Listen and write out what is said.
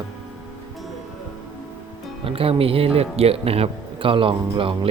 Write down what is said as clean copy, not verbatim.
ค่อนข้างมีให้เลือกเยอะนะครับ ก็ลองลอง